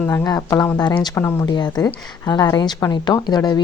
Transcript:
இருந்தாங்க. அப்போல்லாம் வந்து அரேஞ்ச் பண்ண முடியாது. அதனால் அரேஞ்ச் பண்ணிட்டோம். இதோட.